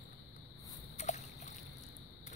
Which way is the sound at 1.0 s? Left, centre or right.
Left.